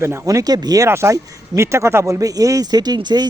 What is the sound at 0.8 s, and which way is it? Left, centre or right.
Speech, right.